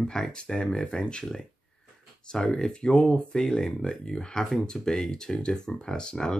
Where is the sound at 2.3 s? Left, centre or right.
Left.